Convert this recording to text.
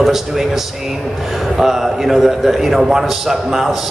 Of us doing a scene, you know, want to suck mouths.